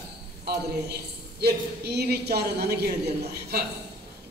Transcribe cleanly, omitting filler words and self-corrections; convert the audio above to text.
ಆದರೆ ಈ ವಿಚಾರ ನನಗೆ ಹೇಳಿದೆಲ್ಲ.